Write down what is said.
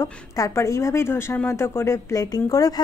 তারপর এইভাবেই ধোসার মতো করে প্লেটিং করে।